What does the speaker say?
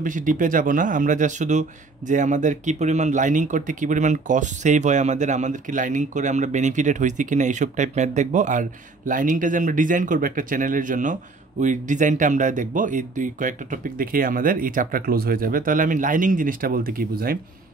বেশি ডিপে যাব না, আমরা জাস্ট শুধু যে আমাদের কি পরিমাণ লাইনিং করতে কি পরিমাণ কস্ট সেভ হয়, আমাদের কি লাইনিং করে আমরা বেনিফিটেড হয়েছি কিনা, এইসব টাইপ ম্যাথ দেখবো। আর লাইনিংটা যে আমরা ডিজাইন করবো একটা চ্যানেলের জন্য, ওই ডিজাইনটা আমরা দেখবো। এই দুই কয়েকটা টপিক দেখেই আমাদের এই চ্যাপ্টার ক্লোজ হয়ে যাবে। তাহলে আমি লাইনিং জিনিসটা বলতে কি বোঝাই?